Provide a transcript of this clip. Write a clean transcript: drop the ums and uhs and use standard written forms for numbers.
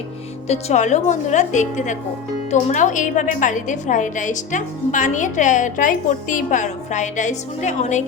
তো চলো বন্ধুরা, দেখতে থাকো। তোমরাও এইভাবে বাড়িতে ফ্রাইড রাইসটা বানিয়ে ট্রাই করতেই পারো। ফ্রাইড রাইস শুনলে অনেক।